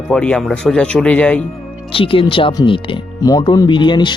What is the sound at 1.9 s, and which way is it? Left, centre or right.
Speech, centre.